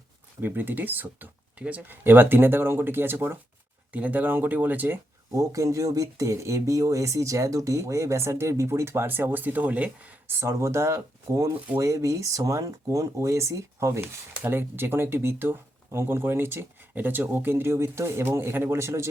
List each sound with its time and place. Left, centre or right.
0.4 s speech: right
3.9 s speech: right
5.3 s speech: right
10.2 s speech: right
14.0 s speech: right